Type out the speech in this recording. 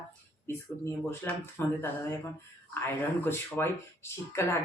Biscuit নিয়ে বসলাম। তোমাদের দাদাভাই এখন আয়রন করছে। সবাই শীতকালে।